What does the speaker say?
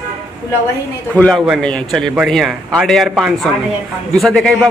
खुला हुआ ही नहीं तो। खुला हुआ नहीं है। चलिए बढ़िया है। 8,500 में। 8,500। दूसरा दिखाई।